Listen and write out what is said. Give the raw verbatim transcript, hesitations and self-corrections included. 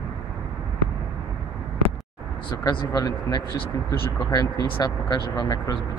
Z okazji walentynek wszystkim, którzy kochają tenisa, pokażę wam, jak rozbić.